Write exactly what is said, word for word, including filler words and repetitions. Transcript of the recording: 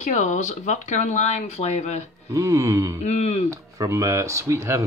Liqueurs, vodka and lime flavour. Mmm. Mmm. From uh, Sweet Heaven.